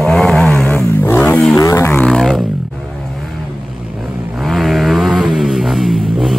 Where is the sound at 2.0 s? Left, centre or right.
Centre.